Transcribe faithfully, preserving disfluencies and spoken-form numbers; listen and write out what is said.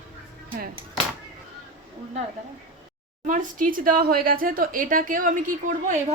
হ্যাঁ, আমার স্টিচ দেওয়া হয়ে গেছে। তো এটাকেও আমি কি করব, এভাবে।